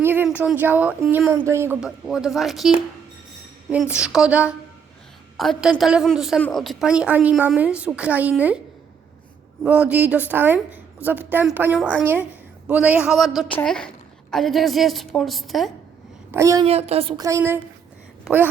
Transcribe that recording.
Nie wiem, czy on działa, nie mam do niego ładowarki, więc szkoda. A ten telefon dostałem od pani Ani mamy z Ukrainy, bo od jej dostałem. Bo zapytałem panią Anię, bo ona jechała do Czech, ale teraz jest w Polsce. Pani Ania teraz z Ukrainy pojechała.